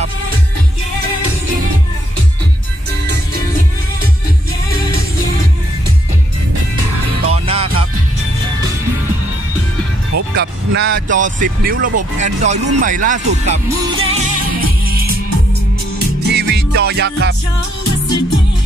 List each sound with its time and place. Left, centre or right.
7.2 s music: centre
10.3 s speech: right
16.3 s music: right